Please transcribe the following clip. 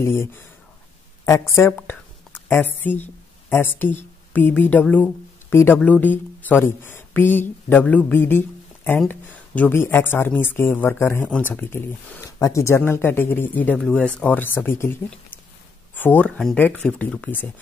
लिए, except SC, ST, PWD, sorry PWBD and जो भी एक्स आर्मीज के वर्कर हैं उन सभी के लिए। बाकी general category, EWS और सभी के लिए 450 रुपीज़ है।